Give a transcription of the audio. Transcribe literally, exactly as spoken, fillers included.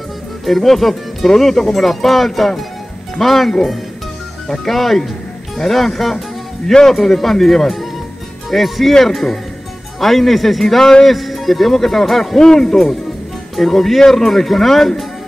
Hermosos productos como la palta, mango, pacay, naranja y otros de pan de llevar. Es cierto, hay necesidades que tenemos que trabajar juntos, el gobierno regional.